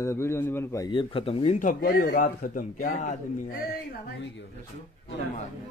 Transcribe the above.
Video नहीं बन पाई, ये खत्म इन सब करियो रात खत्म। क्या आदमी यार।